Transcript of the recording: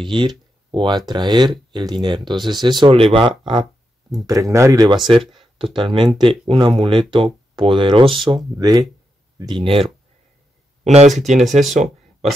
O atraer el dinero. Entonces eso le va a impregnar y le va a hacer totalmente un amuleto poderoso de dinero. Una vez que tienes eso, vas